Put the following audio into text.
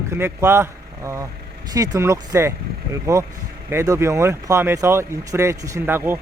금액과 취등록세 그리고 매도 비용을 포함해서 인출해 주신다고.